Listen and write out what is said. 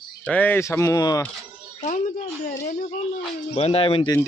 ए समूह. रेल्वे बंद आहे म्हणते.